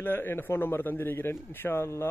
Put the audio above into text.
என் phone number தந்திருக்கிறேன். இன்ஷா அல்லாஹ்.